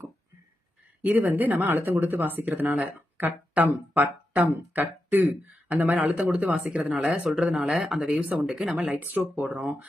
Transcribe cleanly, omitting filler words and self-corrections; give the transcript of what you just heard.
இது வந்து நம்ம அழுத்தம் கொடுத்து வாசிக்கிறதுனால, கட்டம், பட்டம், கட்டு அந்த மாதிரி அழுத்தம் கொடுத்து வாசிக்கிறதுனால சொல்றதுனால அந்த வேவ் சவுண்டுக்கு நம்ம லைட் ஸ்ட்ரோக் போடுறோம்.